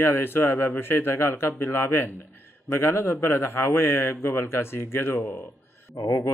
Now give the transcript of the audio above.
Ay soo abaabushay dagaal ka bilaabeen magaalada Beled Xaawo ee gobolkaasi Gedo. Ugu.